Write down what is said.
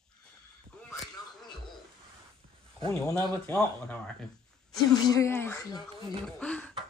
给我买一箱红牛。红牛那不挺好吗？那玩意儿。你不就愿意喝红牛？